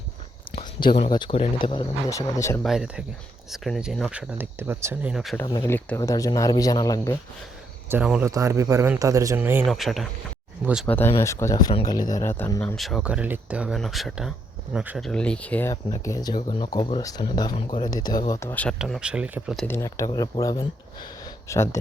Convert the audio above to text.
যে কোনো কাজ করে নিতে পারবেন দেশে বা দেশের বাইরে থেকে। স্ক্রিনে যে নকশাটা দেখতে পাচ্ছেন, এই নকশাটা আপনাকে লিখতে হবে, তার জন্য আরবি জানা লাগবে। যারা মূলত আরবি পারবেন তাদের জন্য এই নকশাটা। ভোজপাতায় মেশকো জাফরান কালি দ্বারা তার নাম সহকারে লিখতে হবে নকশাটা। নকশাটা লিখে আপনাকে যে কোনো কবরস্থানে দাফন করে দিতে হবে, অথবা 7টা নকশা লিখে প্রতিদিন একটা করে পোড়াবেন 7 দিন।